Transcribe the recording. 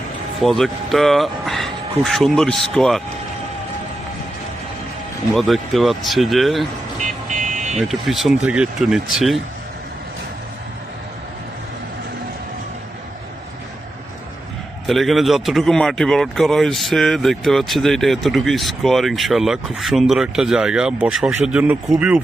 প্রজেক্টটা খুব সুন্দর স্কোয়ার, আমরা দেখতে পাচ্ছি যে এটা পিছন থেকে একটু নিচ্ছি। তাহলে এখানে যতটুকু মাটি ভরাট করা হয়েছে দেখতে পাচ্ছি যে এটা এতটুকু স্কোয়ার। ইনশাআল্লাহ খুব সুন্দর একটা জায়গা, বসবাসের জন্য খুবই।